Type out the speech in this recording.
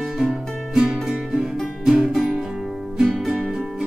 (no speech)